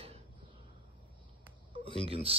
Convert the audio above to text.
Lincoln.